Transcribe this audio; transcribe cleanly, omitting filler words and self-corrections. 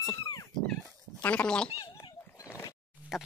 କାଣା କର୍ମା ଇଆଡ଼େ। ତ।